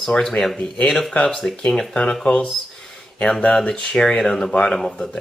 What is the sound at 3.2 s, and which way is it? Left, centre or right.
Speech, centre.